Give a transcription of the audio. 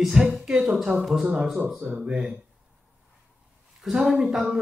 이 색계조차 벗어날 수 없어요. 왜? 그 사람이 닦는